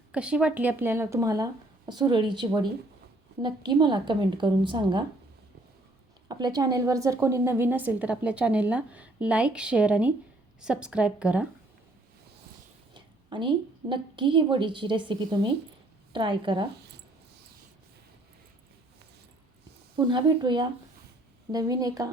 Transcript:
कशी वाटली आपल्याला तुम्हाला सुरळीची वडी नक्की मला कमेंट करून सांगा. आपल्या चॅनेलवर जर कोणी नवीन असेल तर आपल्या चॅनेलला लाईक, शेअर आणि सबस्क्राईब करा आणि नक्की ही वडीची रेसिपी तुम्ही ट्राय करा. पुन्हा भेटूया नवीन एका.